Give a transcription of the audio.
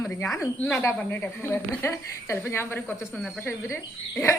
മതി. ഞാൻ ഇന്ന് അതാ പറഞ്ഞിട്ട് എപ്പോൾ വരുന്നത്. ചിലപ്പോൾ ഞാൻ പറയും കുറച്ച് ദിവസം നിന്നാ, പക്ഷെ ഇവര്.